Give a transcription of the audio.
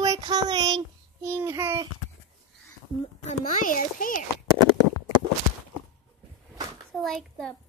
We're coloring her Amaiya's hair. So like the